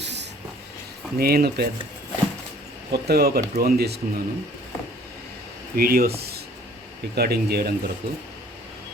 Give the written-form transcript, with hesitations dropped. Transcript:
నేను కొత్తగా ఒక డ్రోన్ తీసుకున్నాను వీడియోస్ రికార్డింగ్ చేయడం కొరకు.